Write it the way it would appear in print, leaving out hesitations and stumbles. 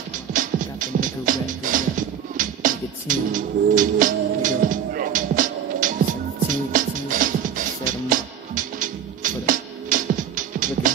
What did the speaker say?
Got the nigga red, nigga team, nigga 17, set 'em up for the. Look at.